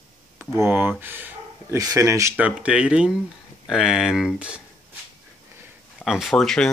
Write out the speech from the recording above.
Well, it finished updating, and unfortunately